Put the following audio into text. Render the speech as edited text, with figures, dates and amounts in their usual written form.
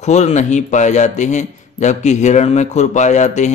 खुर नहीं पाए जाते हैं, जबकि हिरण में खुर पाए जाते हैं।